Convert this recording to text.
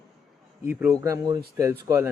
ఈ ప్రోగ్రామ్ గురించి తెలుసుకోవాలంటే.